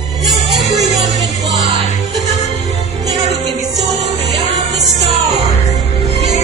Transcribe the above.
Now everyone can fly! Now we can soar beyond the stars!